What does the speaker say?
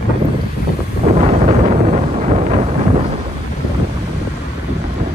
(no speech)